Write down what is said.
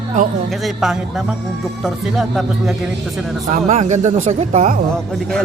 Oo. Kasi pangit naman kung doktor sila tapos ganito sila na suot. Tama, ang ganda ng sagot ha. Oh. O, hindi kaya.